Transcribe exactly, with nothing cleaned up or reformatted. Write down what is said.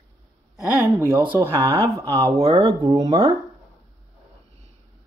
And we also have our groomer.